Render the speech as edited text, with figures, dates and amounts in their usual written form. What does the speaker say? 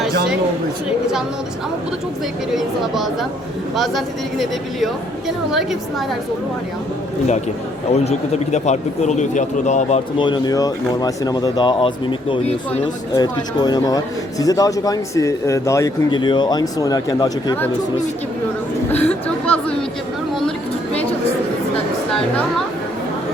Canlı Her şey olduğu için. Sürekli canlı olduğu için ama bu da çok zevk veriyor insana bazen. Bazen tedirgin edebiliyor. Genel olarak hepsinin ayrı ayrı zorluğu var ya. İlla ki. Ya oyunculukta tabii ki de farklılıklar oluyor. Tiyatro daha abartılı oynanıyor. Normal sinemada daha az mimikle oynuyorsunuz. Oynama, küçük Evet, küçük oynama var. Size daha çok hangisi daha yakın geliyor? Hangisini oynarken daha çok keyif Ben çok alıyorsunuz? mimik yapıyorum. Çok fazla mimik yapıyorum. Onları küçültmeye çalıştım dizide, işlerde ama.